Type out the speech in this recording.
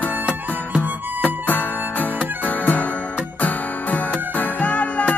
(no speech)